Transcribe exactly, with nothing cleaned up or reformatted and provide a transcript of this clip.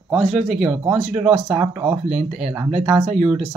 Consider चाहिँ के हो? Consider a shaft of length L. हामीलाई थाहा छ, यो एउटा।